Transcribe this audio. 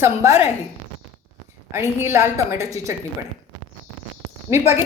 संबार आहे आणि ही लाल टोमॅटोची चटणी पण आहे. मी बघितलं.